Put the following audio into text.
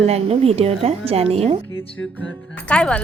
লাগলো ভিডিওটা জানিও। কিছু কথা। কাই বল।